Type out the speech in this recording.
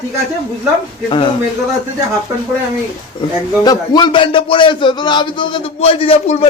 ঠিক আছে, বুঝলাম, কিন্তু মেন কথা হচ্ছে যে হাফ প্যান্ট পরে আমি একদম তা ফুল প্যান্টটা পরে এসো তোরা, আমি তোকে তো বলছি যে ফুল।